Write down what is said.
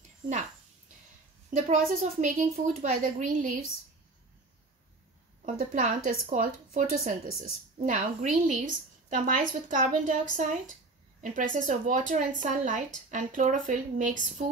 Now, the process of making food by the green leaves of the plant is called photosynthesis. Now, green leaves combines with carbon dioxide in presence of water and sunlight and chlorophyll makes food.